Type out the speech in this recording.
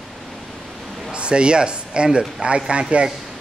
Say yes, end it. Eye contact.